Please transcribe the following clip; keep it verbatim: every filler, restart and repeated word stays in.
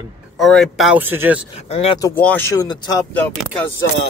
Alright, Bowsages. I'm gonna have to wash you in the tub, though, because, uh,